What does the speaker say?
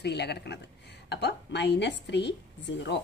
3 കിടക്കുന്നത്. അപ്പോൾ -3 0.